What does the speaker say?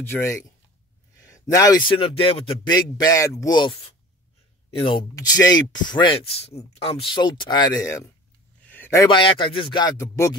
Drake. Now he's sitting up there with the big bad wolf, you know, J. Prince. I'm so tired of him. Everybody act like this guy's the boogie.